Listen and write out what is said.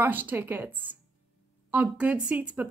Rush tickets are good seats, but